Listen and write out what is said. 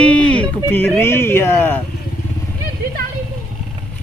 Kebiri ya.